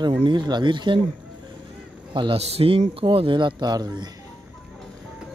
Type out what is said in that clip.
Reunir la Virgen a las 5 de la tarde.